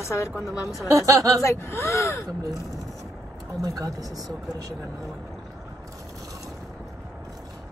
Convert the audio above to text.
Vas a ver cuando vamos a la casa. I was like, Oh my God, this is so good. I should get another one.